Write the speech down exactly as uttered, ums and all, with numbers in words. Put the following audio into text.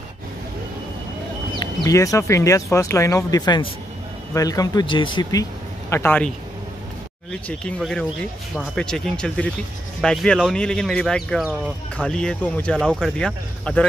B S F India first line of defence, welcome to J C P Attari. Checking वगैरह हो गई, वहाँ पे चेकिंग चलती रहती। बैग भी अलाउ नहीं है, लेकिन मेरी बैग खाली है तो मुझे अलाउ कर दिया। अदरवाइज।